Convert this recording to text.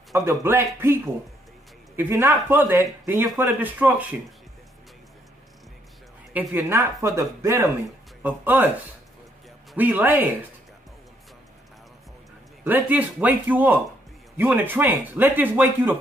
of the black people, if you're not for that, then you're for the destruction. If you're not for the betterment of us, we last. Let this wake you up. You in a trance. Let this wake you the